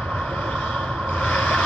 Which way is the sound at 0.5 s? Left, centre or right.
Left.